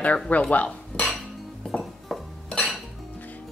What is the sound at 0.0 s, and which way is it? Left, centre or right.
Speech, left.